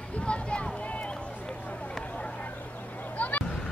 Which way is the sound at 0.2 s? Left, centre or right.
Left.